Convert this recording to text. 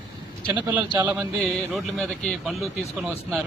చిన్నపిల్లలు చాలా మంది రోడ్ల మీదకి బళ్ళు తీసుకుని వస్తున్నారు.